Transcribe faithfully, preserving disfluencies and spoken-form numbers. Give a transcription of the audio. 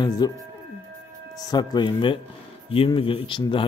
Saklayın ve yirmi gün içinde